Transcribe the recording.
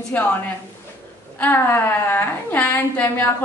Niente, mi ha